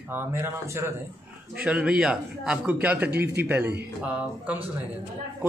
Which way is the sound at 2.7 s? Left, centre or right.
Right.